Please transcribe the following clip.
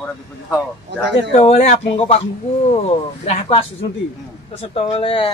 ଯେତେବେଳେ ଆପଣଙ୍କ ପାଖକୁ ଗ୍ରାହକ ଆସୁଛନ୍ତି, ତ ସେତେବେଳେ।